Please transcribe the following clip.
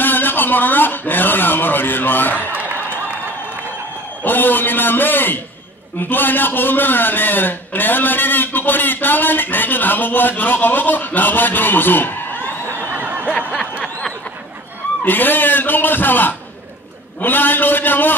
Nanya komorora rero namororire nwara. Omong'ina Mei ntwanya koumerana nere rero nari rituko ritang'ani nainche namobwatire okoboko nabwatire omosongo. Iga egento ngosaba buna ndoche bono.